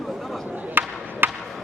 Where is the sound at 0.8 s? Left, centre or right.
Right.